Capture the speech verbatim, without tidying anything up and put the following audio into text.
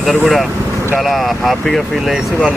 అందరూ కూడా చాలా హ్యాపీగా ఫీల్ అయ్యేసి వాళ్ళు.